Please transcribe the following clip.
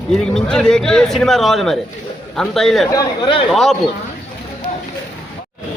దీనికి మించింది ఏ సినిమా రాదు మరి, అంత హైలైట్ టాప్.